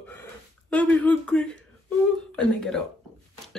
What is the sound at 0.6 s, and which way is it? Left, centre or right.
Speech, centre.